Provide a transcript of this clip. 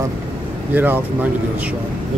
Yer altından gidiyoruz şu an.